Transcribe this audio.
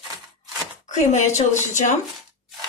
kıymaya çalışacağım.